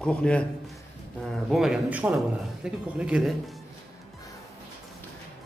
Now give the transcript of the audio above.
Kuxnya bo'lmaganda 3 xona bo'lardi, lekin kuxnya kerak.